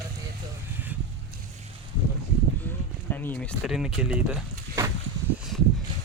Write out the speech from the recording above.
आणि मिस्त्रीने केली इथं.